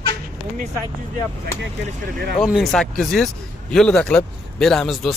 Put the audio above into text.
10 800 deyapmiz aka, kelishtirib beramiz. 10 800 yo'lida qilib beramiz, do'stlar.